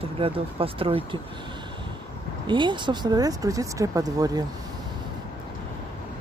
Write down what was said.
Годов постройки. И, собственно говоря, Крутицкое подворье.